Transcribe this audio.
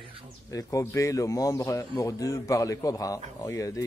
Il coupait le membre mordu par le cobra. Regardez.